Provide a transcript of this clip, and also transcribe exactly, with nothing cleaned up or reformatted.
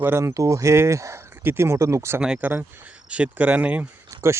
परंतु हे किती मोठं नुकसान आहे, कारण शेतकऱ्याने कष्ट.